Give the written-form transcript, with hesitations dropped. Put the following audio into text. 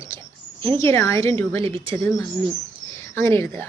എനിക്കൊരു 1000 രൂപ ലഭിച്ചതിന് നന്ദി, അങ്ങനെ എഴുതുക.